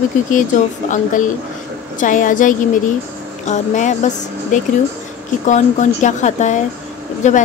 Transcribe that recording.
क्योंकि जो अंकल चाय आ जाएगी मेरी, और मैं बस देख रही हूँ कि कौन कौन क्या खाता है। जब।